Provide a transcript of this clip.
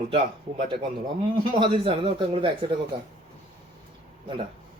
കേട്ടോ, പൂമ്പാറ്റൊക്കെ വന്നോളൂ. അമ്മാതിരി സാധനം നോക്കാം. നിങ്ങൾ ബാക്ക് സൈഡൊക്കെ നോക്കാം, കണ്ടാ.